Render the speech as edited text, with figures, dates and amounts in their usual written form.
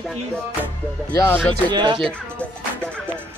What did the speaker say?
Yeah, that's it, that's it.